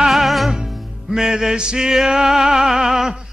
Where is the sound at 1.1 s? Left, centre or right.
Centre.